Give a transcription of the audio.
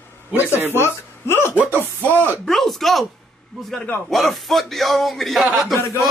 What the fuck? Bruce? Look. What the fuck? Bruce, go. Bruce gotta go. Why the fuck do y'all want me to? What the fuck?